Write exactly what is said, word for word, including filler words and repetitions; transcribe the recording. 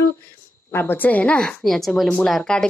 अब चाहिँ हैन यहाँ चाहिँ मैले मुलाहरू काटेको।